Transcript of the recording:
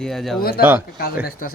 হ্যাঁ। কাজে ব্যস্ত আছে।